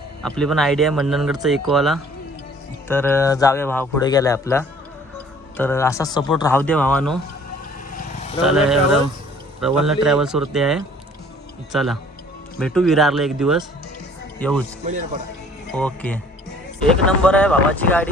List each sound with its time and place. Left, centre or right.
0.2 s speech: centre
7.9 s vehicle: centre
8.4 s a man's voice: centre
15.7 s speech: centre